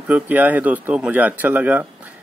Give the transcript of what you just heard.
उपयोग किया है दोस्तों, मुझे अच्छा लगा।